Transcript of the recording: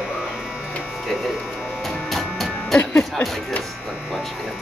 Okay, hit it. On the top like this. Look, watch. You have to.